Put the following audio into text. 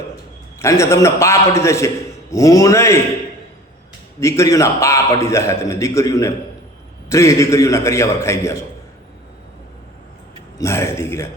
કારણ કે તમને પા પડી જશે. હું નહીં, દીકરીઓના પા પડી જશે. તમે દીકરીઓને, 30 દીકરીઓના કરિયાવર ખાઈ ગયા છો. ના રે દીકરા.